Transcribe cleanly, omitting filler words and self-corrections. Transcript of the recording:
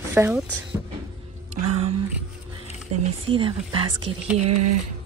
Felt. Let me see, they have a basket here.